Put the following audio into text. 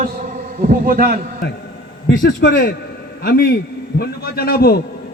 উপপ্রধান। বিশেষ করে আমি ধন্যবাদ জানাবো।